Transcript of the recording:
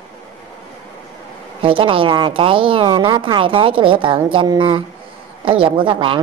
Thì cái này là cái nó thay thế cái biểu tượng trên ứng dụng của các bạn.